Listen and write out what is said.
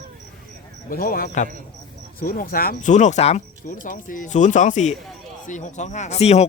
เบอร์โทรครับ ครับ 063 063 024 024 4625ครับ 46